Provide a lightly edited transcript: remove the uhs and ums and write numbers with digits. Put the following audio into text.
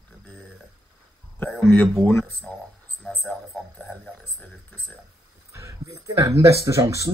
Det er jo mye bonus nå som jeg ser det fram til helga hvis vi lykkes igjen. Hvilken er den beste sjansen?